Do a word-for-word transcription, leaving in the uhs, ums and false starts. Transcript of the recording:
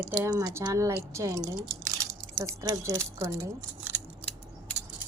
అయితే మా channel like చేయండి, సబ్స్క్రైబ్ చేసుకోండి.